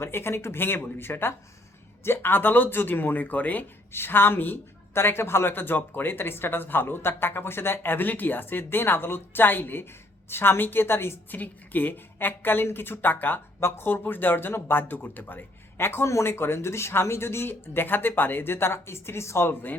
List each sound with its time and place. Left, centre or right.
0.0 s a woman's voice: left